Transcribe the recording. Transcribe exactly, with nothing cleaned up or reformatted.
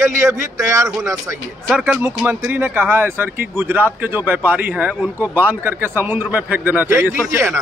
लिए भी तैयार होना चाहिए। सर, कल मुख्यमंत्री ने कहा है सर कि गुजरात के जो व्यापारी हैं उनको बांध करके समुद्र में फेंक देना चाहिए। इस पर दीजिए ना।